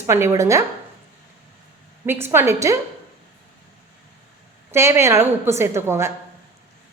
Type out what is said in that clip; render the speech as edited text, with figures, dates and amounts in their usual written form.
பண்ணி விடுங்க. மிக்ஸ் பண்ணிவிட்டு தேவையான அளவு உப்பு சேர்த்துக்கோங்க.